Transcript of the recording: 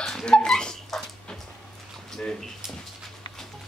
Nee. Nee.